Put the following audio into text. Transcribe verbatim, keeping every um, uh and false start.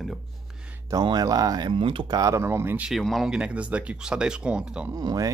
Entendeu? Então ela é muito cara, normalmente uma long neck dessa daqui custa dez conto, então não é.